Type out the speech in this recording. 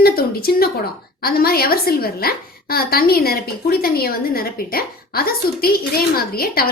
தொண்டி, சின்ன குடம், அந்த மாதிரி எவர் சில்வர்ல தண்ணியை நிரப்பி, குடி தண்ணியை வந்து நிரப்பிட்டு அதை சுத்தி இதே மாதிரியே டவல்.